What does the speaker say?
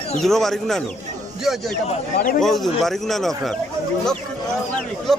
হুজুরর বাড়ি কুনানো? জি, জি, এটা বাড়ি। ও হুজুর, বাড়ি কুনানো আপনার?